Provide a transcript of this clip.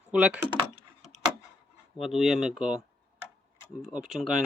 Kulek. Ładujemy go, obciągając.